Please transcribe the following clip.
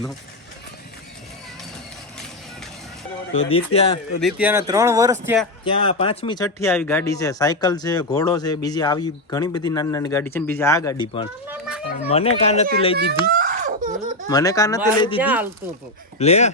તો દિત્યાના 3 વર્ષ થયા ત્યાં પાંચમી છઠ્ઠી આવી ગાડી છે, સાયકલ છે, ઘોડો છે, બીજી આવી ઘણી બધી નાની નાની ગાડી છે ને બીજી આ ગાડી પણ. મને કાં નથી લઈ દીધી? મને કાં નથી લઈ દીધી? લે.